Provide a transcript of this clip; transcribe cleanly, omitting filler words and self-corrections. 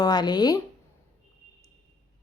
వాలి.